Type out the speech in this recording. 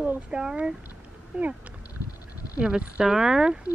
Little star. Yeah. You have a star?